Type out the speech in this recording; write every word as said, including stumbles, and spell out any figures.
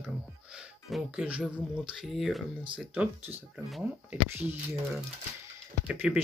Donc je vais vous montrer euh, mon setup tout simplement. Et puis, euh, et puis ben,